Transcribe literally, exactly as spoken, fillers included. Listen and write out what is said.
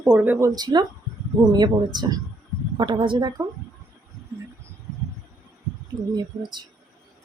পড়বে বলছিল, ঘুমিয়ে পড়েছে। কটা বাজে দেখো, ঘুমিয়ে পড়েছে।